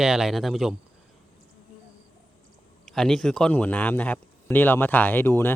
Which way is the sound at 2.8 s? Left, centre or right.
Centre.